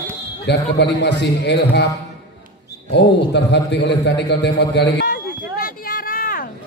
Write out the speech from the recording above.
Dan kembali masih Ilham. Oh, terhenti oleh technical timeout kali ini.